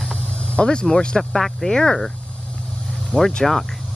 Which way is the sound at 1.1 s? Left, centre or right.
Centre.